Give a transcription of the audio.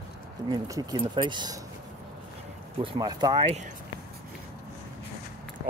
Didn't mean to kick you in the face with my thigh.